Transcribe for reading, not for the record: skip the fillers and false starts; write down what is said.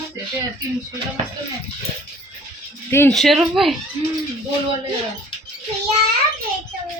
ते 300ला मस्त मॅच. 300 रुपये. गोलवाले.